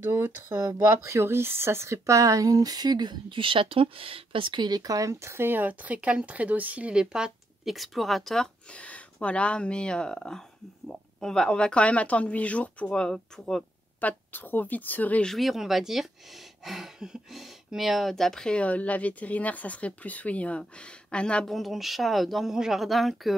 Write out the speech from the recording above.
D'autres, bon, a priori, ça serait pas une fugue du chaton parce qu'il est quand même très, très calme, très docile, il n'est pas explorateur. Voilà, mais bon, on va quand même attendre 8 jours pour pas trop vite se réjouir, on va dire. Mais d'après la vétérinaire, ça serait plus, oui, un abandon de chat dans mon jardin que